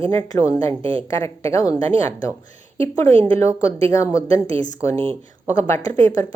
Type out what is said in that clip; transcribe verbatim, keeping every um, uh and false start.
తగినట్లు ఉందంటే కరెక్ట్గా ఉందని అర్థం. ఇప్పుడు ఇందులో కొద్దిగా ముద్దను తీసుకొని ఒక బటర్ పేపర్.